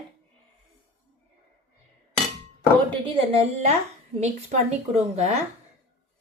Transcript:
போட்டுட்டு இதை நல்லா மிக்ஸ் பண்ணி கொடுங்க.